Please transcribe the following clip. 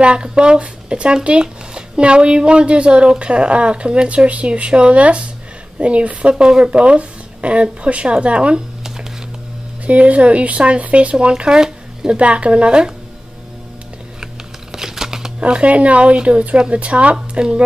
Back of both, it's empty. Now what you want to do is a little convincer, so you show this, then you flip over both and push out that one. So you sign the face of one card and the back of another. Okay, now all you do is rub the top and rub